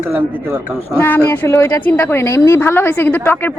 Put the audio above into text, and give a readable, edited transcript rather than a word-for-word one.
তাহলে আমি দিতে পারতাম। না, আমি আসলে ওইটা চিন্তা করি না, এমনি ভালো হয়েছে, কিন্তু টকের।